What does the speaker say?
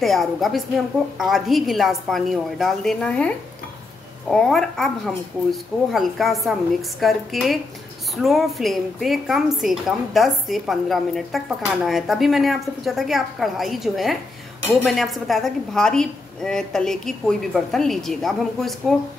तैयार होगा। अब इसमें हमको आधी गिलास पानी और डाल देना है और अब हमको इसको हल्का सा मिक्स करके स्लो फ्लेम पे कम से कम 10 से 15 मिनट तक पकाना है। तभी मैंने आपसे पूछा था कि आप कढ़ाई जो है वो मैंने आपसे बताया था कि भारी तले की कोई भी बर्तन लीजिएगा। अब हमको इसको